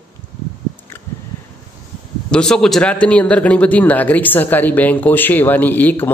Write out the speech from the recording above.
દોસ્તો, ગુજરાતની અંદર ઘણી બધી નાગરિક સહકારી બેંકો છે, એવાની એક.